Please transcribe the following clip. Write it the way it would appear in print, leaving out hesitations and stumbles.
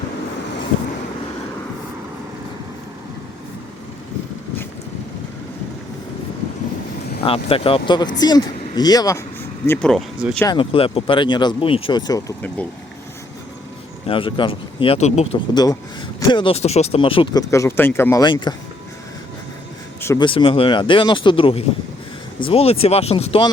Аптека оптових цін, Єва, Дніпро. Звичайно, коли я попередній раз був, нічого цього тут не було. Я вже кажу, я тут був, то ходила 96-та маршрутка, така жовтенька, маленька. Щоб ви собі могли уявляти. 92-й. З вулиці Вашингтона.